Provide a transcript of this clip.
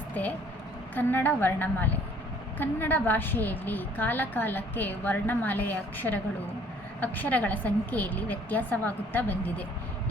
ನಮಸ್ತೆ. ಕನ್ನಡ ವರ್ಣಮಾಲೆ. ಕನ್ನಡ ಭಾಷೆಯಲ್ಲಿ ಕಾಲಕಾಲಕ್ಕೆ ವರ್ಣಮಾಲೆಯ ಅಕ್ಷರಗಳ ಸಂಖ್ಯೆಯಲ್ಲಿ ವ್ಯತ್ಯಾಸವಾಗುತ್ತಾ ಬಂದಿದೆ.